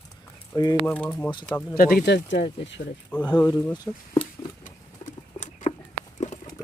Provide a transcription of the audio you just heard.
ওই মাছটা চাপ দিন। দেখি, সরে। হ্যাঁ, ওই রুই মাছটা।